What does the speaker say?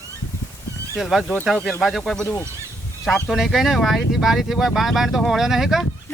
પેલ બાજુ જોતા હોય, પેલ બાજુ કોઈ બધું સાફ તો નહીં કઈ ને વારીથી બારીથી કોઈ બાણ બાણ તો હોળ્યો નહીં કા?